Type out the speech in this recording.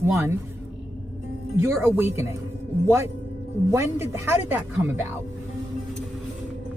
One, your awakening. How did that come about?